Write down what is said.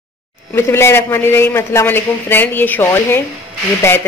बिस्मिल्लाहिर्रहमानिर्रहीम। अस्सलाम वालेकुम फ्रेंड, ये शॉल है, ये।